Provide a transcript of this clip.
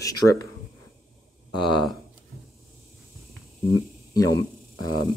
Strip,